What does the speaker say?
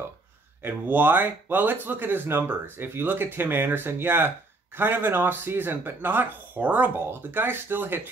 And why? Well, let's look at his numbers. If you look at Tim Anderson, yeah, kind of an off season, but not horrible. The guy still hit